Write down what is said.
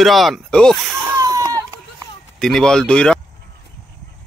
Run. ଉଫ୍, 3 ball 2 run.